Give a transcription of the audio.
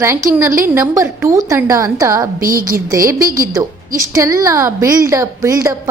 ರ್ಯಾಂಕಿಂಗ್ನಲ್ಲಿ number 2 ತಂಡ ಅಂತ ಬೀಗಿದ್ದೇ ಬೀಗಿದ್ದು. ಇಷ್ಟೆಲ್ಲ build up build up.